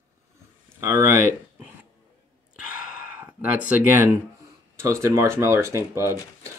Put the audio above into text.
All right. That's, again, toasted marshmallow stink bug.